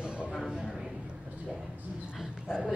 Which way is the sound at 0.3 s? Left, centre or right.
Centre.